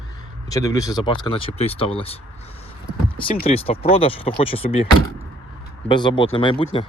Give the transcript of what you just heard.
Хоча дивлюся, запаска начебто і ставилась. 7300 в продаж, хто хоче собі беззаботне майбутнє.